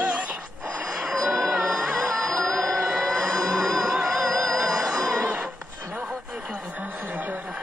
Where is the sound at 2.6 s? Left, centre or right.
Centre.